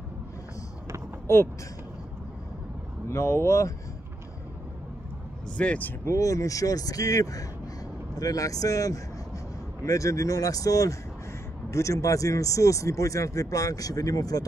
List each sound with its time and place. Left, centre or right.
1.2 s speech: left
3.1 s speech: left
5.6 s speech: left
6.0 s speech: left
11.7 s speech: left